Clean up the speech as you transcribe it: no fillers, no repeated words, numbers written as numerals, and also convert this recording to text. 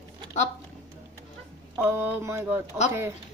Up. Oh my God. Okay.